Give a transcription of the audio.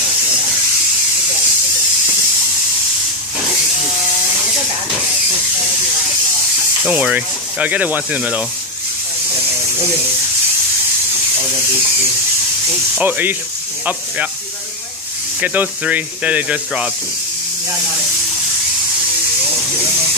Don't worry. I'll get it once in the middle. Okay. I'll get these two. Oh, each up, yeah. Get those three that they just dropped. Yeah, I got it.